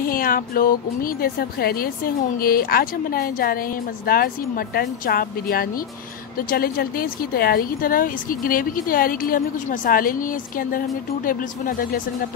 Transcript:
हैं आप लोग? उम्मीद है सब खैरियत से होंगे। आज हम बनाने जा रहे हैं मज़ेदार सी मटन चाप बिरयानी। तो चलें चलते हैं इसकी तैयारी की तरफ। इसकी ग्रेवी की तैयारी के लिए हमने कुछ मसाले लिए। इसके अंदर हमने 2 टेबलस्पून अदरक लहसुन का।